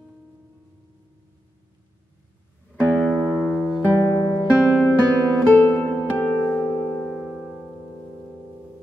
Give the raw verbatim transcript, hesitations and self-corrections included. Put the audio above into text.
(no speech)